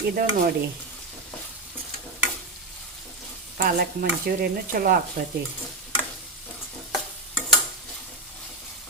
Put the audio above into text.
ಇದು ನೋಡಿ, ಪಾಲಕ್ ಮಂಚೂರಿಯನು ಚಲೋ ಆಗ್ತೈತಿ.